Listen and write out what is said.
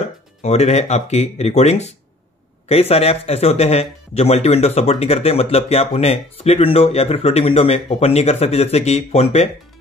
और ये रहे आपकी रिकॉर्डिंग्स। कई सारे ऐप्स ऐसे होते हैं जो multi window support नहीं करते, मतलब कि आप उन्हें स्प्लिट विंडो या फिर फ्लोटिंग विंडो में ओपन नहीं कर सकते, जैसे कि फोन पे।